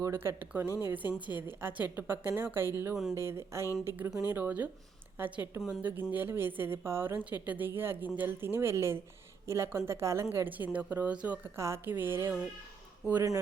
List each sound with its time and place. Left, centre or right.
0.0 s speech: right
2.9 s speech: centre
3.2 s speech: right
7.3 s speech: centre; by 10.2 s right
10.3 s speech: right
11.5 s speech: right